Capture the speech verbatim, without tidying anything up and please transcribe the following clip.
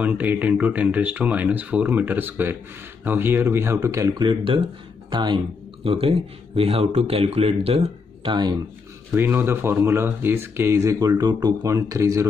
Point eight into ten raised to minus four meter square. Now here we have to calculate the time. Okay, we have to calculate the time. We know the formula is k is equal to two point three zero.